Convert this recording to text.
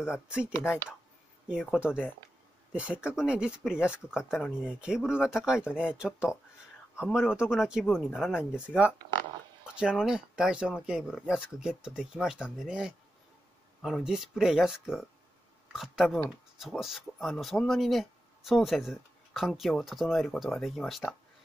がついてないということで、で、せっかくね、ディスプレイ安く買ったのにね、ケーブルが高いとね、ちょっとあんまりお得な気分にならないんですが、こちらのね、ダイソーのケーブル安くゲットできましたんでね、ディスプレイ安く買った分、そんなにね、損せず環境を整えることができました。